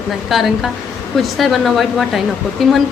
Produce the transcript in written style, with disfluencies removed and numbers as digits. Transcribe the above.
नाही, कारण का पूजा साहेबांना वाईट वाटाय नको. ती म्हण.